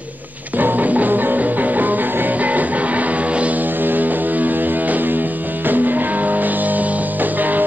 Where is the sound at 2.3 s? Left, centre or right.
Right.